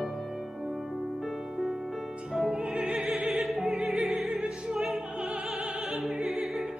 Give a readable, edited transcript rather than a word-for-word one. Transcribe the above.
Tieni gioielli.